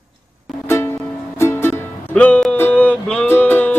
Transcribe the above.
Blow, blow.